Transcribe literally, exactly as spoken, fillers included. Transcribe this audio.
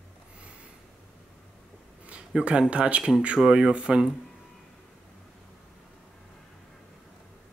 You can touch control your phone.